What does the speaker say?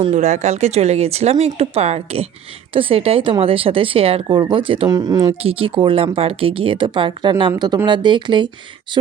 বন্ধুরা, কালকে চলে গেছিলাম একটু পার্কে, তো সেটাই তোমাদের সাথে শেয়ার করব যে কী কী করলাম পার্কে গিয়ে। তো পার্কটার নাম তো তোমরা দেখলেই।